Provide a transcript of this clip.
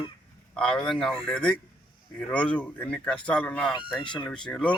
ఆ విధంగా ఉండేది. ఈరోజు ఎన్ని కష్టాలున్నా పెన్షన్ల విషయంలో.